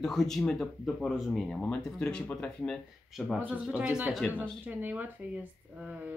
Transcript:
Dochodzimy do porozumienia, momenty, w których się potrafimy przebaczyć, odzyskać jedność. Zazwyczaj najłatwiej jest.